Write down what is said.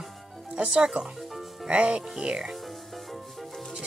A circle right here.